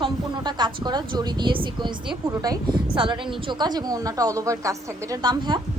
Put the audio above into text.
সম্পূর্ণটা কাজ করা, জড়ি দিয়ে সিকোয়েন্স দিয়ে পুরোটাই, সালোয়ারের নিচেও কাজ এবং ওড়নাটা অল ওভার কাজ থাকবে। এটার দাম হ্যাঁ?